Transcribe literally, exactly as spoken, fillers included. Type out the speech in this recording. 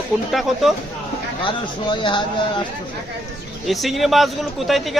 কোনটা কত? বারোশো, হাজার, আটশো। এই চিংড়ি মাছগুলো কোথায় থেকে?